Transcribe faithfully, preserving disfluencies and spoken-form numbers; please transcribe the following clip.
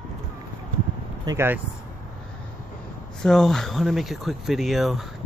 Hey guys. So I want to make a quick video.